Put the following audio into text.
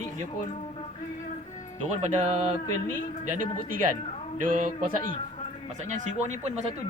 Dia pun turun pada kuil ni dan dia membuktikan dia kuasai. Maksudnya Siwa ni pun masa tu.